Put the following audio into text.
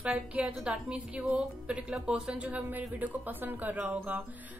Subscribe किया है तो that means कि वो पर्टिकुलर पर्सन जो है मेरे वीडियो को पसंद कर रहा होगा।